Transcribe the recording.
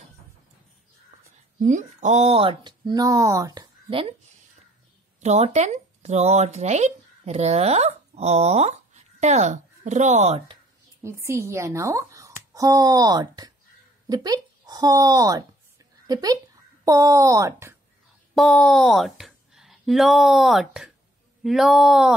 N, ot, not. Then rotten, rot, right? R, O, T, rot. You see here now. Hot. Repeat, hot. Repeat, pot, pot, lot, lot.